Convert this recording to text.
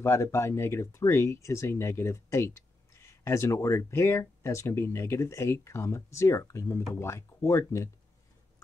Divided by negative 3 is a negative 8. As an ordered pair, that's going to be negative 8 comma 0, because remember the y coordinate.